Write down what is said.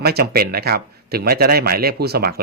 ไม่จำเป็นนะครับ ถึงแม้จะได้หมายเลขผู้สมัคร